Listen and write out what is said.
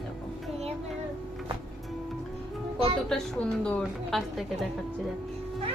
দেখো কতটা সুন্দর, কাছ থেকে দেখাচ্ছে, দেখো।